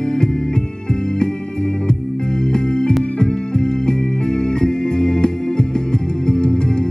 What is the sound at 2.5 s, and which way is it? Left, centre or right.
Music, left.